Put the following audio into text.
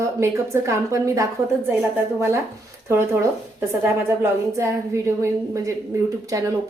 मेकअपचं काम पण मी दाखवतच जाईल आता तुम्हाला थोडं थोडं. तसं काय माझा ब्लॉगिंगचा व्हिडिओ म्हणजे यूट्यूब चॅनल.